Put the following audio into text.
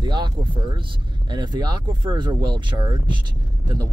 The aquifers, and if the aquifers are well charged, then the